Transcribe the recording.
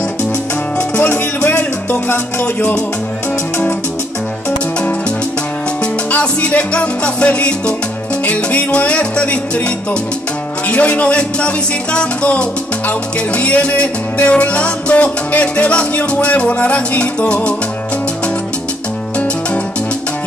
Por Gilberto canto yo. Así le canta Felito, él vino a este distrito y hoy nos está visitando, aunque él viene de Orlando, este Barrio Nuevo Naranjito.